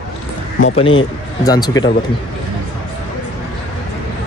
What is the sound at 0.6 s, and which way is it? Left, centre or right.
Speech, centre.